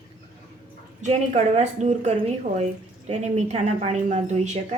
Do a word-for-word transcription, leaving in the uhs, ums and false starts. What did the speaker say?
જેની કડવાશ દૂર કરવી હોય તો એને મીઠાના પાણીમાં ધોઈ શકાય.